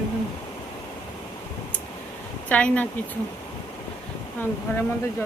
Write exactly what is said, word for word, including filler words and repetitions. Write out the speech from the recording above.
চাই না কিছু ঘরের মধ্যে।